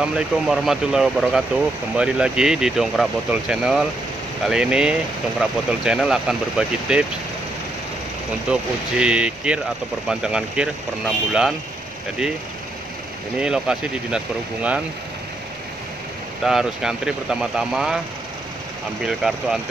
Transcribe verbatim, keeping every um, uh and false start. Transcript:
Assalamualaikum warahmatullahi wabarakatuh. Kembali lagi di Dongkrak Botol Channel. Kali ini Dongkrak Botol Channel akan berbagi tips untuk uji K I R atau perpanjangan K I R per enam bulan. Jadi ini lokasi di Dinas Perhubungan. Kita harus ngantri pertama-tama, ambil kartu antri.